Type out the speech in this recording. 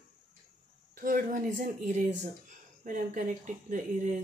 Third one is an eraser. When I'm connecting the eraser,